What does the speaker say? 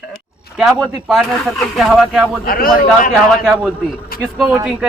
क्या बोलती पारनेर सर्कल की हवा, क्या बोलती तुम्हारी गांव की हवा, क्या बोलती, किसको वोटिंग?